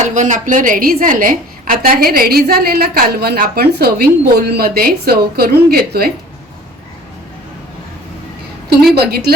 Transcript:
कालवण आपलं रेडी झालंय. आता हे रेडी झालेलं कालवण आपण सर्विंग बोलमध्ये सर्व करून घेतोय. तुम्ही बघितलं.